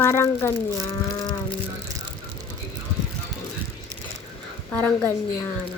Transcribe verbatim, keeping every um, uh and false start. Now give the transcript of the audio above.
Parang ganyan. Parang ganyan.